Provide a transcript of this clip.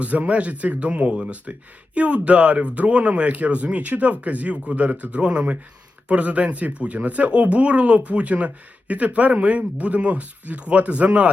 За межі цих домовленостей і ударив дронами, як я розумію, чи дав вказівку ударити дронами по резиденції Путіна. Це обурило Путіна, і тепер ми будемо слідкувати за